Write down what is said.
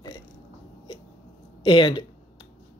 And